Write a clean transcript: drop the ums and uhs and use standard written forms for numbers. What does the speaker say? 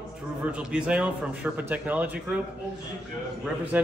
Drew Virgil Bisaillon from Sherpa Technology Group, representing.